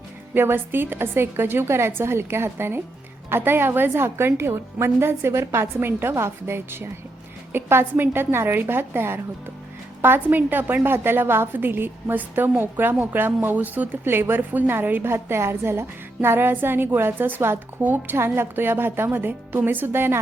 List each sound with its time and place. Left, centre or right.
0.3 s a woman's voice: right